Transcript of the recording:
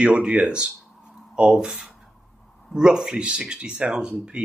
Odd years of roughly 60,000 people.